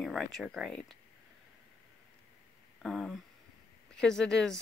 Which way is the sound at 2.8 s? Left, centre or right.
Centre.